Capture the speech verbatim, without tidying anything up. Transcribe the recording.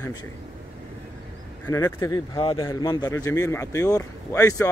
اهم شيء. إحنا نكتفي بهذا المنظر الجميل مع الطيور، واي سؤال.